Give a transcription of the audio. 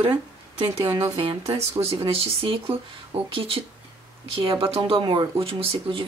R$ 31,90, exclusivo neste ciclo. O kit que é Batom do Amor, último ciclo de